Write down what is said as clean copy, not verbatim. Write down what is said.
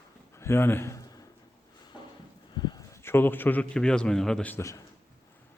Yani çoluk çocuk gibi yazmayın arkadaşlar.